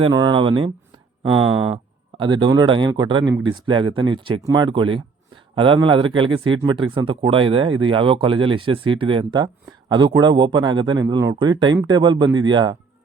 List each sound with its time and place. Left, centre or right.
0.0 s speech: centre
1.7 s a man's voice: centre